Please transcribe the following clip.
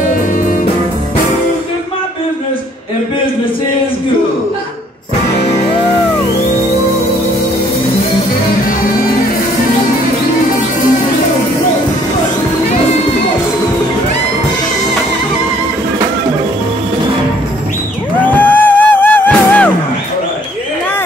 Blues is my business, and business is good.